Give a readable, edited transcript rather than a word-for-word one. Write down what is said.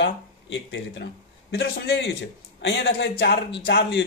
1 તેરી 3. મિત્રો, સમજાઈ રહ્યું છે? અહીંયા દાખલા 4 4 લ્યો.